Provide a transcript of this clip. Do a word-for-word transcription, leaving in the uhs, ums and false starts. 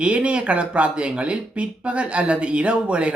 ஏனைய கடற்பிராந்தியங்களில் பிற்பகல் அல்லது இரவு வேளைகளில்.